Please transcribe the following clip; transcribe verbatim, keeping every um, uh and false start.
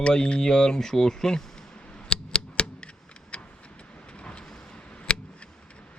Hava iyi yağılmış olsun.